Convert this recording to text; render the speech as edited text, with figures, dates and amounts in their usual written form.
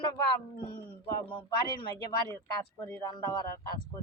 বাড়ির মাঝে বাড়ির কাজ করি, রান্না বাড়ার কাজ করি।